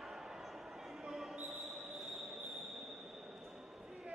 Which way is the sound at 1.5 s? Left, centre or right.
Centre.